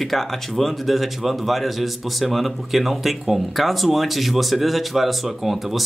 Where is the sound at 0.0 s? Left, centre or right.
Centre.